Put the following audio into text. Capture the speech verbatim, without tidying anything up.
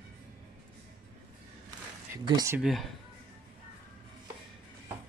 Фига себе.